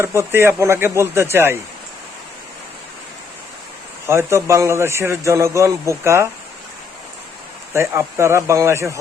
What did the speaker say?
প্রতি আপনাকে বলতে চাই, হয়তো বাংলাদেশের জনগণ বোকা, তাই আপনারা বাংলাদেশের।